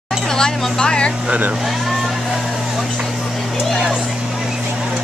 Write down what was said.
I'm not gonna light him on fire. I know.